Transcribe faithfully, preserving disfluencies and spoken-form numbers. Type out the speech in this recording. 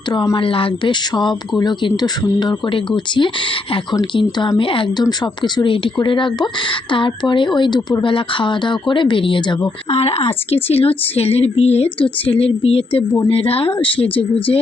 আমার লাগবে সবগুলো কিন্তু সুন্দর করে গুছিয়ে এখন কিন্তু আমি একদম সব কিছু রেডি করে রাখবো। তারপরে ওই দুপুরবেলা খাওয়া দাওয়া করে বেরিয়ে যাব। আর আজকে ছিল ছেলের বিয়ে, তো ছেলের বিয়েতে বোনেরা সেজেগুজে।